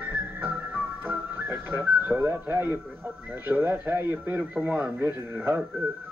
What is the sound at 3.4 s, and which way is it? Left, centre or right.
A man's voice, right.